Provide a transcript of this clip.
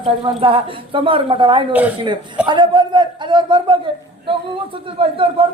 சரி வந்தா சும்மா இருக்க மாட்டேன், வாங்கி வச்சுன்னு. அதே போல அது ஒரு பருப்பாக்கு ஊர் சுத்தி இந்த ஒரு.